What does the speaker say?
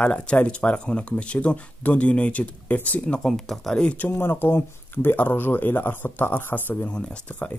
على ثالث فريق هنا كما تشاهدون دوندي يونايتد FC، نقوم بالضغط عليه ثم نقوم بالرجوع إلى الخطة الخاصة بنا هنا أصدقائي.